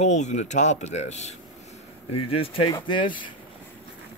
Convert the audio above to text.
Holes in the top of this. And you just take this.